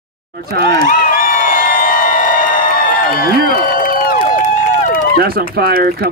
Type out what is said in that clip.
More time. Yeah. That's on fire. Come.